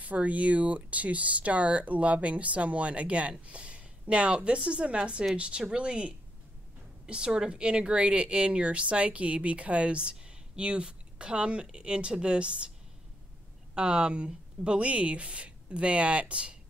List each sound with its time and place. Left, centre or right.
0.0 s a woman's voice: right
13.7 s speech: right